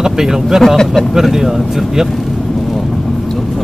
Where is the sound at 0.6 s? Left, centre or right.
Centre.